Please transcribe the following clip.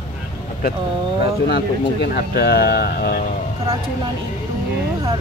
Ada keracunan, Bu, mungkin ada Keracunan itu.